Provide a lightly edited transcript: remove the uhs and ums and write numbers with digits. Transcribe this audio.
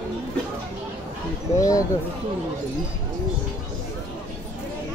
Aqui pega.